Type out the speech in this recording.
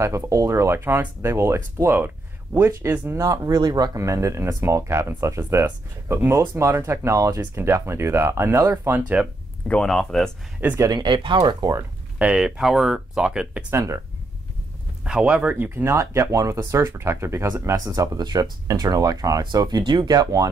Type of older electronics, they will explode, which is not really recommended in a small cabin such as this. But most modern technologies can definitely do that. Another fun tip going off of this is getting a power cord, a power socket extender. However, you cannot get one with a surge protector because it messes up with the ship's internal electronics. So if you do get one,